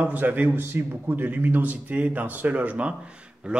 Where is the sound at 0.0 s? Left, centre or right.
Right.